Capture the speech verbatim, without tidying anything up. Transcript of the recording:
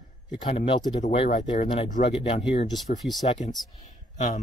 It kind of melted it away right there, and then I drug it down here just for a few seconds. Um,